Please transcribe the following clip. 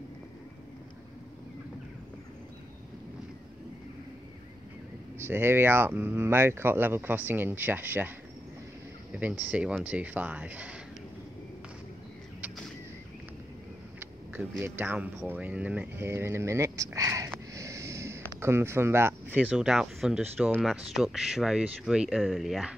So here we are, Morcott level crossing in Cheshire with Intercity 125. Could be a downpour here in a minute. Coming from that fizzled out thunderstorm that struck Shrewsbury earlier.